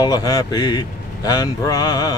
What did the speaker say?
Happy and bright.